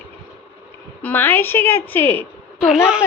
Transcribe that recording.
মা এসে গেছে। সোনা।